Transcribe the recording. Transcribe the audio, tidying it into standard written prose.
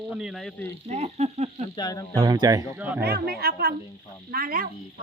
นี่นะ FC น้ำใจน้ำใจ เออน้ำใจ แล้วไม่เอาความนานแล้ว